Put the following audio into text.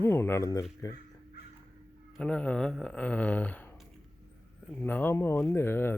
நடந்திருக்கு. ஆனால் நாம் வந்து.